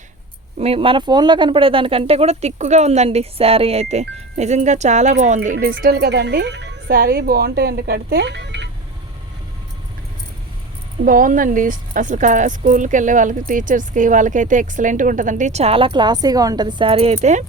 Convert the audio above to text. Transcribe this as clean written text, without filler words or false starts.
మన ఫోన్లో కనపడేదానికంటే కూడా తిక్కుగా ఉందండి శారీ అయితే. నిజంగా చాలా బాగుంది. డిజిటల్ కదండి శారీ, బాగుంటాయండి కడితే. బాగుందండి అసలు. స్కూల్కి వెళ్ళే వాళ్ళకి, టీచర్స్కి వాళ్ళకైతే ఎక్సలెంట్గా ఉంటుందండి. చాలా క్లాసీగా ఉంటుంది శారీ అయితే.